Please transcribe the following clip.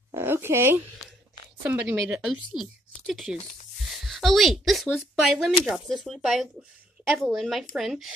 Okay. Somebody made an OC. Stitches. Oh wait, this was by Lemon Drops. This was by Evelyn, my friend.